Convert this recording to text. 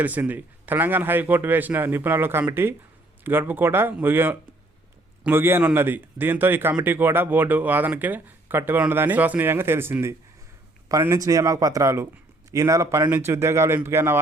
తెలిసింది. తెలంగాణ హైకోర్టు వేసిన నిపుణుల కమిటీ గడువు కూడా ముగియనున్నది. దీంతో ఈ కమిటీ కూడా బోర్డు వాదనకి కట్టుబడి ఉన్నదని విశ్వసనీయంగా తెలిసింది. 12 నుంచి నియామక పత్రాలు. ఈ నెల 12 నుంచి ఉద్యోగాలు ఎంపికైన.